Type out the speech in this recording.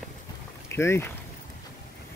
Okay.